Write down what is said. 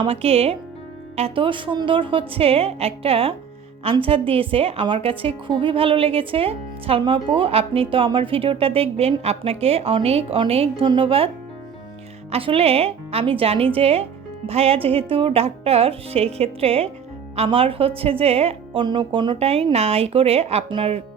আমাকে এত সুন্দর হচ্ছে একটা আনসার দিয়েছে, আমার কাছে খুবই ভালো লেগেছে। সালমা আপু, আপনি তো আমার ভিডিওটা দেখবেন, আপনাকে অনেক অনেক ধন্যবাদ। আসলে আমি জানি যে ভাইয়া যেহেতু ডাক্তার, সেই ক্ষেত্রে আমার হচ্ছে যে অন্য কোনোটাই নাই করে আপনার।